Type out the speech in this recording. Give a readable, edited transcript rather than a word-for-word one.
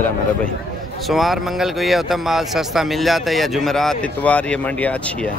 मेरा भाई सोमवार मंगल को ये होता है माल सस्ता मिल जाता है, या जुमेरात इतवार ये मंडियाँ अच्छी है।